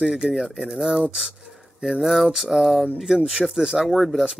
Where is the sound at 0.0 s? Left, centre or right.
Centre.